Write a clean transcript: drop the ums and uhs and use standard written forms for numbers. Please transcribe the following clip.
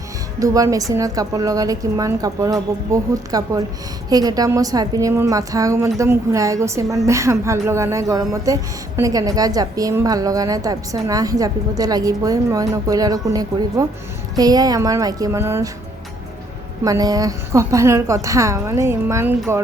দুবাৰ মেচিনত কাপোৰ লগালে কিমান কাপোৰ হ'ব, বহুত কাপোৰ। সেইকেইটা মই চাই পিনি মোৰ মাথা একদম ঘূৰাই গৈছে, ইমান বেয়া ভাল লগা নাই গৰমতে, মানে কেনেকৈ জাপিম ভাল লগা নাই। তাৰপিছত নাই, জাপিবতে লাগিবই, মই নকৰিলে আৰু কোনে কৰিব। সেয়াই আমাৰ মাইকী মানুহৰ মানে কপালৰ কথা, মানে ইমান গৰম।